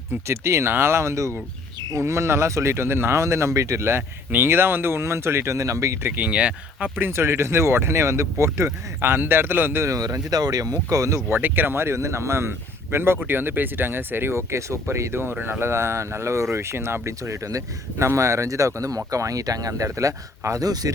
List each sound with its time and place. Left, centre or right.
0.1 s speech: right
6.0 s speech: right
6.9 s speech: right
9.0 s a man's voice: right
9.8 s speech: right
11.3 s speech: right